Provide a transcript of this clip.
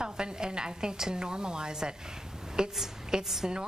And I think to normalize it, it's normal.